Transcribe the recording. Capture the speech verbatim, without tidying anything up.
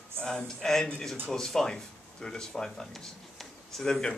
And n is, of course, five. There are just five values. So there we go.